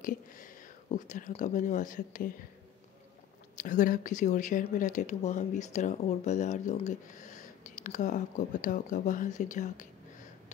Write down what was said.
के उस तरह का बनवा सकते हैं। अगर आप किसी और शहर में रहते हैं तो वहाँ भी इस तरह और बाज़ार होंगे जिनका आपको पता होगा, वहाँ से जाके।